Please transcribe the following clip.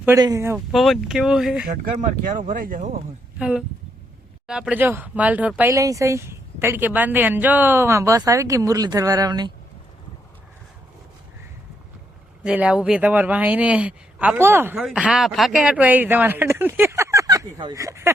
પડે આ પવન કેવો હે. ઝટકર માર ક્યારો ભરાઈ જાય હો હવે. હાલો, આપણે જો માલ ઢોર પાઈ લઈ સહી તડકે બાંધે અને જો માં બસ આવી ગઈ મુરલીધર વાળાની. જે આ ઊભી તમારા પાસે ને આપો. હા, ફાકે હાટું આવી તમારા હાટું. ફાકી ખાવી.